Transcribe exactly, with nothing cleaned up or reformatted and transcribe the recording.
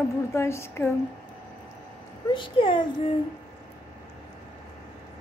Burada aşkım. Hoş geldin.